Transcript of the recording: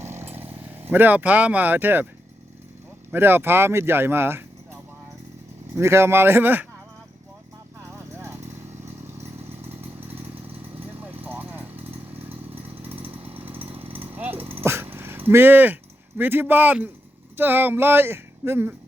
ไม่ได้เอาพร้ามาเทพ ไม่ได้เอาพร้ามีดใหญ่มา มีใครเอามาเลยไหม มีที่บ้านเจ้าหามไล่ไม่